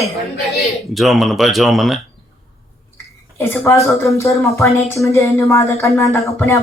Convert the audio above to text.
ஜெபம் பண்ணுப்பா, ஜெபம் பண்ணு. ஏசப்பா சோத்திரம் சோறும் அப்பா. நேற்று முந்தைய இன்று மாத கண்மான் தகப்பனே.